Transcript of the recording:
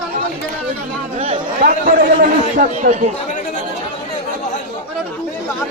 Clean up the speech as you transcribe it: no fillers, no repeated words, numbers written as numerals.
বাদ পড়ে গেল নিঃশ্বাস কাকু।